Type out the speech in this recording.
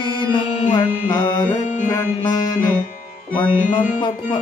അണ്ണാരക്കണ്ണനും വണ്ണപ്പ.